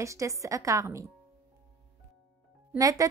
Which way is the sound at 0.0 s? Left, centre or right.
Right.